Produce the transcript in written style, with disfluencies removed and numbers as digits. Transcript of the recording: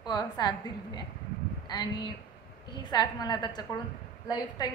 साथ दिली आहे आणि ही साथ मला त्याच्याकडून लाईफ टाईम.